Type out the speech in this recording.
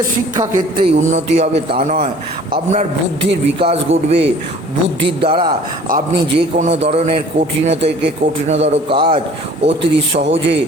শিক্ষাক্ষেত্রেই উন্নতি হবে তা নয়, আপনার বুদ্ধির বিকাশ ঘটবে। বুদ্ধির দ্বারা আপনি যে কোনো ধরনের কঠিন থেকে কঠিনতর কাজ অতি সহজে।